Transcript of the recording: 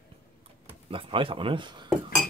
That's nice, that one is.